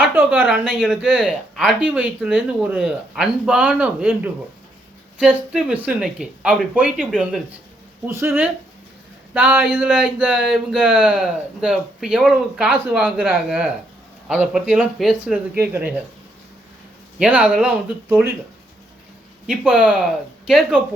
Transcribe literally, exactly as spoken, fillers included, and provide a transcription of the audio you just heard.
ஆட்டோக்கார அன்னைங்களுக்கு அடி வயிற்றுலேருந்து ஒரு அன்பான வேண்டுகோள். செஸ்ட்டு மிஸ் இன்னைக்கு அப்படி போயிட்டு இப்படி வந்துருச்சு உசுறு. நான் இதில் இந்த இவங்க இந்த எவ்வளவு காசு வாங்குறாங்க அதை பற்றியெல்லாம் பேசுகிறதுக்கே கிடையாது. ஏன்னா அதெல்லாம் வந்து தொழில். இப்போ கேட்க.